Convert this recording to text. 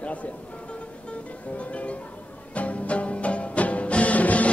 Gracias.